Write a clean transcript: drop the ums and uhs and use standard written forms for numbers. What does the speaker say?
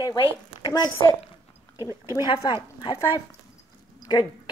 Okay, wait. Come on, sit. Give me a high five. High five. Good.